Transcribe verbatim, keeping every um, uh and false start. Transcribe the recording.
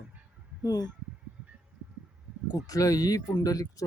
हम्म. कुठलंही पुंडलिकचं.